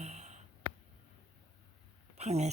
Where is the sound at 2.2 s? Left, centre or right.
Right.